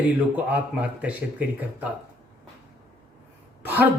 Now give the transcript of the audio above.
लोक आत्महत्या शेतकरी करतात. फार.